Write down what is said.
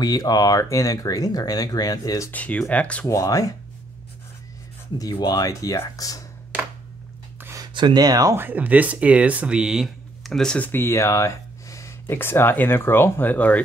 We are integrating. Our integrand is 2xy dy dx. So now this is the integral, or